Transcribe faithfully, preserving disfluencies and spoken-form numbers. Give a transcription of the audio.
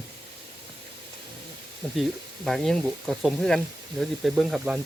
มันสิบากเอียงบุก็สมคือกันเดี๋ยวสิไปเบิ่งครับว่า